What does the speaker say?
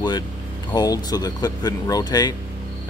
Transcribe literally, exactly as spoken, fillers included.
Would hold so the clip couldn't rotate.